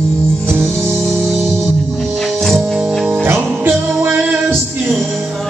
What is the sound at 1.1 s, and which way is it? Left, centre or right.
Music, centre.